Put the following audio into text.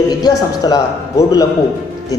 విద్యా సంస్థల బోర్డులకు.